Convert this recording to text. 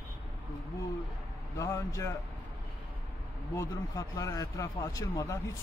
Bu daha önce bodrum katları etrafı açılmadan hiç